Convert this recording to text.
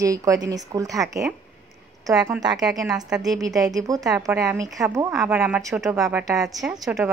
যেই কয়দিন স্কুল থাকে। তো এখন তাকে আগে নাস্তা দিয়ে বিদায় দিব, তারপরে আমি খাবো। আবার আমার ছোট বাবাটা আছে, ছোট।